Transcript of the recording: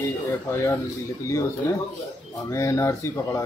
FIR लिख ली उसने, हमें NRC पकड़ा।